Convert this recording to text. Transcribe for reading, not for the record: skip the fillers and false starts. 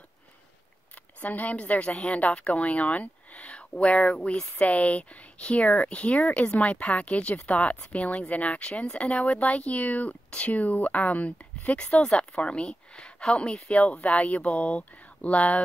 Sometimes there's a handoff going on where we say, here is my package of thoughts, feelings, and actions, and I would like you to fix those up for me. Help me feel valuable, loved.